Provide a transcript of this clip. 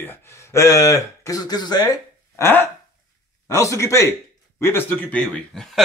Qu'est-ce que c'est ? Hein ? Hein, on s'occupait. Oui, ben, c'est occupé, oui.